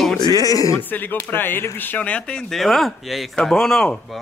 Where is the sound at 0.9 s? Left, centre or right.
Left.